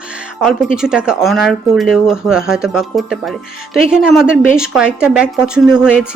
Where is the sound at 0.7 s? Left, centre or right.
Centre.